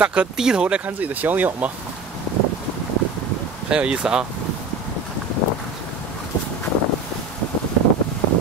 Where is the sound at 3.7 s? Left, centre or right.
Centre.